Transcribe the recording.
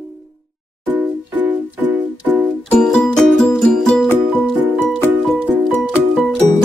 (no speech)